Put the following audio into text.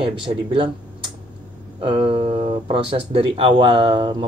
Ya bisa dibilang proses dari awal.